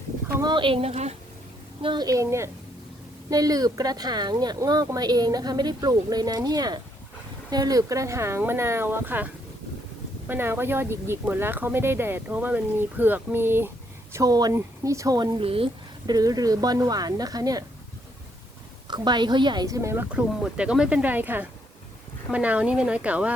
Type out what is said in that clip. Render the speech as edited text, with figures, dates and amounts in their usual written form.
เขางอกเองนะคะ งอกเองเนี่ย ในหลืบกระถางเนี่ยงอกมาเองนะคะ ไม่ได้ปลูกเลยนะเนี่ย ในหลืบกระถางมะนาวอะค่ะ มะนาวก็ยอดหยิกๆหมดแล้วเขาไม่ได้แดดเพราะว่ามันมีเผือกมีโชนนี่โชนหรือบอลหวานนะคะ เนี่ย ใบเขาใหญ่ใช่ไหมมาคลุมหมดแต่ก็ไม่เป็นไรค่ะ มะนาวนี่แม่น้อยกะว่า